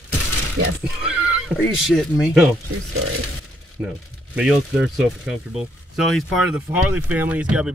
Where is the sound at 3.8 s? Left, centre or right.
Centre.